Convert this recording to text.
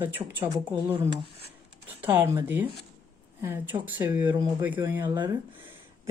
Çok çabuk olur mu? Tutar mı diye. Çok seviyorum o begonyaları.